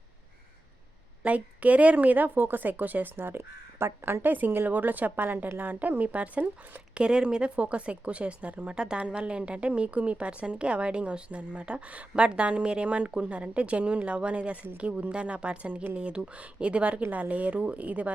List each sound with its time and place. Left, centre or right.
1.2 s a woman's voice: right
3.3 s speech: right
4.2 s a woman's voice: right
6.9 s a woman's voice: right
15.7 s a woman's voice: right
16.0 s a woman's voice: right